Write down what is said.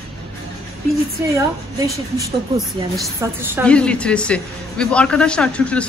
1 litre yağ 5.79 yani satışlar. 1 litresi. Ve bu arkadaşlar Türk lirası.